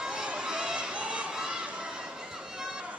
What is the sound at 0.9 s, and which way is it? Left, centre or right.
Crowd, right.